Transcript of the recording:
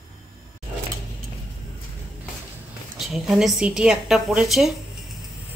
এখানে সিটি একটা পড়েছে।